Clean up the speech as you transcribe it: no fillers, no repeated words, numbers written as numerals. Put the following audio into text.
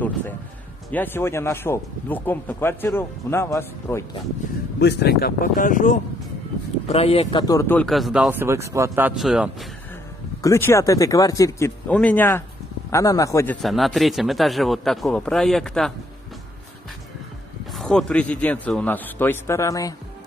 Турции. Я сегодня нашел двухкомнатную квартиру в новостройке. Быстренько покажу проект, который только сдался в эксплуатацию. Ключи от этой квартирки у меня. Она находится на третьем этаже вот такого проекта. Вход в резиденцию у нас с той стороны.